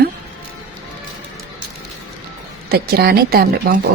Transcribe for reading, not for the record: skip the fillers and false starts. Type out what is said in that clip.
តិចច្រើននេះតាមដែលបងប្អូន។